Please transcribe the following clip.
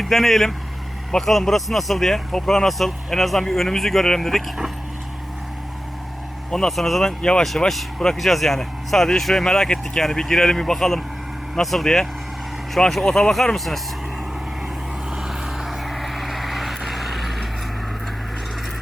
Deneyelim. Bakalım burası nasıl diye. Toprağı nasıl? En azından bir önümüzü görelim dedik. Ondan sonra zaten yavaş yavaş bırakacağız yani. Sadece şurayı merak ettik yani. Bir girelim bir bakalım nasıl diye. Şu an şu ota bakar mısınız?